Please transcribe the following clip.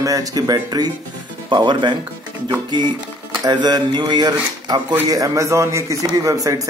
mAh की battery power bank, जो कि as a new year आपको ये अमेजोन या किसी भी वेबसाइट से।